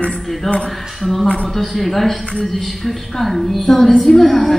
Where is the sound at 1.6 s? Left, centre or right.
Centre.